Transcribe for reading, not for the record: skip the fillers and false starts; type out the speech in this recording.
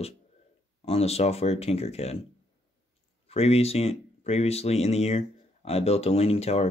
On the software Tinkercad. Previously in the year, I built a leaning tower.